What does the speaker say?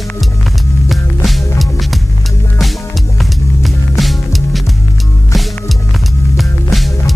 (no speech)